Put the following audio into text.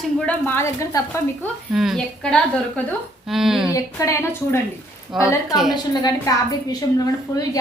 కూడా మా దగ్గర తప్ప మీకు ఎక్కడా దొరకదు. మీరు ఎక్కడైనా చూడండి, కలర్ కాంబినేషన్ లో కానీ ఫ్యాబ్రిక్ విషయంలో కానీ ఫుల్.